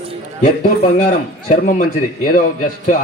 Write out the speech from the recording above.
ఎద్దు బంగారం, చర్మం మంచిది. ఏదో జస్ట్.